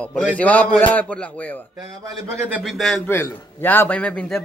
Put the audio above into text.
Porque si vas apurado es por las huevas. Vale, ¿para qué te pintas el pelo? Ya, pues ahí me pinté.